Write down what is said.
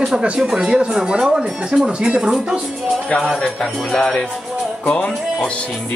En esta ocasión, por el Día de los Enamorados, les ofrecemos los siguientes productos. Cajas rectangulares con o sin.